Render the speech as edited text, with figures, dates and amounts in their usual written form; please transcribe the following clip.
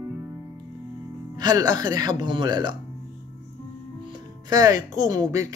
هل الآخر يحبهم ولا لا، فيقوموا.